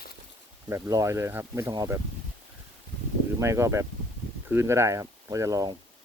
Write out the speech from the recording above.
แบบลอยเลยครับ ไม่ต้องเอาแบบ หรือไม่ก็แบบ พื้นก็ได้ครับก็จะลอง